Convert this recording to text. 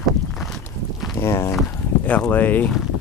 And LA.